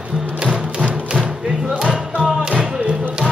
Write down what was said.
一次安打，一次一次。